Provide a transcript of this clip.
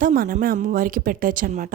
మనమే అమ్మవారికి పెట్టచ్చు అనమాట.